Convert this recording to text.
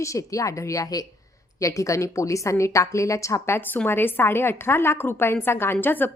शेती आढळली आहे. या ठिकाणी पोलिसांनी टाकलेल्या छाप्यात सुमारे 18.5 लाख रुपयांचा गांजा जप्त.